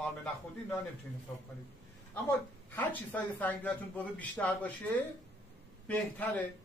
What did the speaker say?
آرم نخورده اینا نمی‌تونید حساب کنید. اما هر چی سایز سنگدانتون بزرگ بیشتر باشه بهتره.